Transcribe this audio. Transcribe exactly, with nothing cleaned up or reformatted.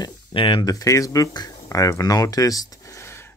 And the Facebook, I've noticed.